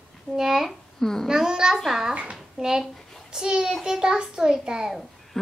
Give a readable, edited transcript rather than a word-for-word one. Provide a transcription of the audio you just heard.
ね、なんかさ、ね、血出てた人いたよ。